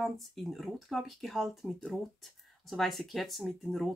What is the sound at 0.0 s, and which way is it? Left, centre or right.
Speech, centre.